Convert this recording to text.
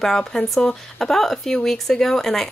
Brow Pencil about a few weeks ago, and I